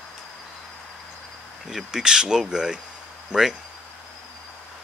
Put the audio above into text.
He's a big slow guy, right?